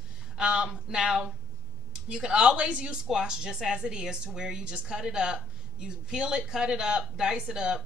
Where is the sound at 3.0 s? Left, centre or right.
Centre.